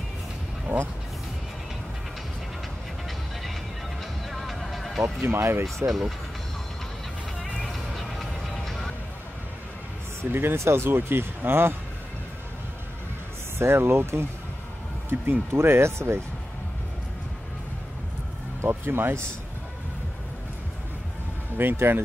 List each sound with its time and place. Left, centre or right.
0.7 s speech: right
4.3 s music: centre
5.0 s speech: right
5.4 s speech: right
5.9 s speech: centre
7.4 s music: centre
10.3 s speech: right
13.6 s speech: right
15.5 s speech: right
18.7 s speech: right
21.5 s speech: right